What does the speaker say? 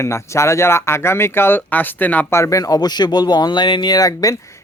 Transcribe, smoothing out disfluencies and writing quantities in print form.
না। যারা যারা আগামীকাল আসতে না পারবেন অবশ্যই বলবো অনলাইনে নিয়ে রাখবেন।